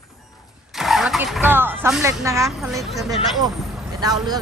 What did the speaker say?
ภารกิจก็สำเร็จนะคะภารกิจสำเร็จแล้วโอ้เดี๋ยวดาวเรือ